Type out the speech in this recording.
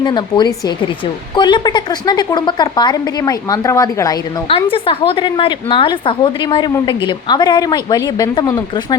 നിന്നും പോലീസ് ശേഖരിച്ചു. കൊല്ലപ്പെട്ട കൃഷ്ണന്റെ കുടുംബക്കാർ പാരമ്പര്യമായി മന്ത്രവാദികളായിരുന്നു. 5 സഹോദരന്മാരും 4 സഹോദരിമാരുമുണ്ടെങ്കിലും അവരാരുമായി വലിയ ബന്ധമൊന്നും കൃഷ്ണൻ